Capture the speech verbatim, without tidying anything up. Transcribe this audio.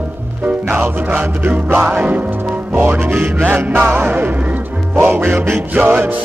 Now's the time to do right, morning, evening, and night, for we'll be judged.